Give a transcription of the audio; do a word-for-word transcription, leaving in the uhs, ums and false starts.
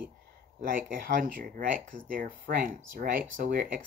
like a hundred, right? Because they're friends, right? So we're